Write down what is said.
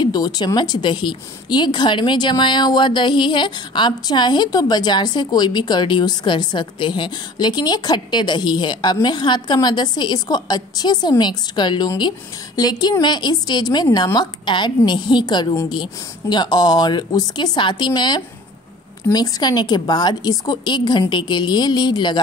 2 चम्मच दही। ये घर में जमाया हुआ दही है, आप चाहे तो बाज़ार से कोई भी कर्ड यूज़ कर सकते हैं, लेकिन ये खट्टे दही है। अब मैं हाथ का मदद से इसको अच्छे से मिक्स कर लूँगी, लेकिन मैं इस स्टेज में नमक ऐड नहीं करूँगी। और उसके साथ ही मैं मिक्स करने के बाद इसको 1 घंटे के लिए लीड लगा।